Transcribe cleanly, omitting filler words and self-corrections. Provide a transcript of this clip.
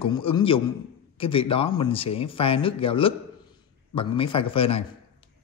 Cũng ứng dụng cái việc đó, mình sẽ pha nước gạo lứt bằng máy pha cà phê này.